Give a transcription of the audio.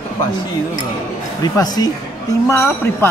Privasi tu, Bang. Privasi? Di ma privasi?